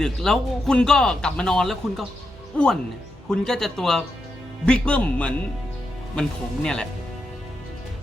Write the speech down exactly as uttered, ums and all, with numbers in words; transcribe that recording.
ดึกๆ แล้วคุณก็กลับมานอนแล้วคุณก็อ้วน คุณก็จะตัว บิ๊กเบิ้มเหมือน เหมือนผมเนี่ยแหละ